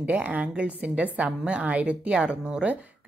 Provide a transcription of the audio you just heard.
ആംഗിൾസിന്റെ sum 1600.